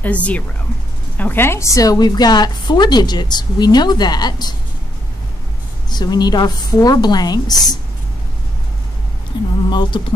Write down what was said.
A 0. Okay, so we've got 4 digits. We know that. So we need our 4 blanks. And we're multiplying.